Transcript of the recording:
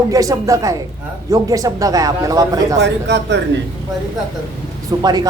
योग्य शब्द काय? योग्य शब्द काय आपल्याला वापरायचा सुपारी असेल तर? कातरणे. सुपारी कातरणे. सुपारी.